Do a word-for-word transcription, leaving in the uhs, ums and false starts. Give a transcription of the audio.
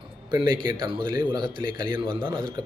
பெண்ணை கேட்டான். முதலில் உலகத்திலே கலியன் வந்தான். அதற்கு.